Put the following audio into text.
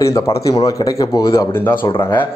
இந்த படத்தின் மூலமாக கிடைக்க போகுது அப்படின்னு தான் சொல்கிறாங்க.